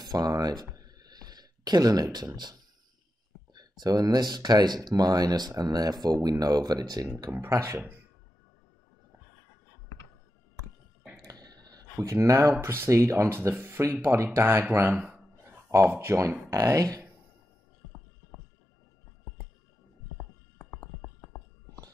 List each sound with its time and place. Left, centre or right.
0.0 s a sound: right
2.1 s speech: right
3.5 s speech: right
7.4 s speech: right
11.2 s speech: right
20.8 s a sound: left